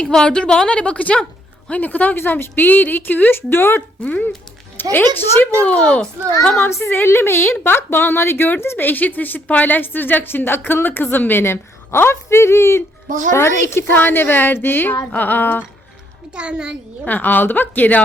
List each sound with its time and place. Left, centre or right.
0.0 s a woman's voice: centre
1.1 s a sound: centre
1.7 s a woman's voice: left
2.1 s a woman's voice: left
4.0 s a woman's voice: left
4.8 s a woman's voice: left
5.6 s a woman's voice: left
6.6 s a woman's voice: left
13.9 s a woman's voice: left
16.3 s a child's voice: right
17.1 s a woman's voice: left